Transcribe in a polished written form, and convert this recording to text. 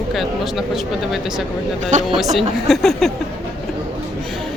Букет, можна хоч подивитися, як виглядає осінь.